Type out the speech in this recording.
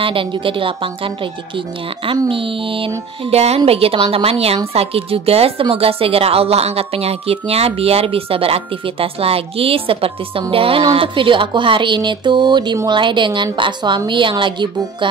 dan juga dilapangkan rezekinya. Amin. Dan bagi teman-teman yang sakit juga, semoga segera Allah angkat penyakitnya biar bisa beraktivitas lagi seperti semula. Dan untuk video aku hari ini tuh dimulai dengan Pak suami yang lagi buka.